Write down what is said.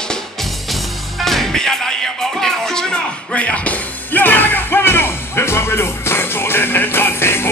Hey, me and I hear about the much. Where ya? Yeah, what we do? Here's what we do. Search out them head and.